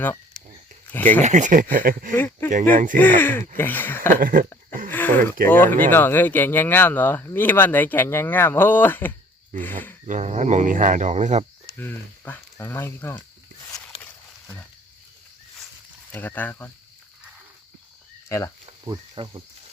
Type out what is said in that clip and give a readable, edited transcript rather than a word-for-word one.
เนาะ แกงย่างเสียแกงย่างเสีย แกง โอ้ยแกง โอ้ ย่าง ยพี่น้องเอ้ยแกงยังงามเหรอมีบ้านไหนแกงยังงามโอ้ย นี่ครับงานหมองนี่หาดอกนะครับ ไปของไม้พี่น้องเอามาใส่กระตาก่อนใช่ล่ะ พูดข้างคุณ